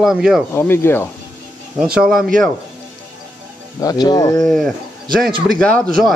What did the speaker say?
Lá, Miguel. Ó, Miguel. Dá um tchau lá, Miguel. Dá tchau. Gente, obrigado, Jorge.